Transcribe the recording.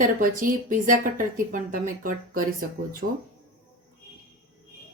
પછી પીઝા કટરથી પણ તમે કટ કરી શકો છો.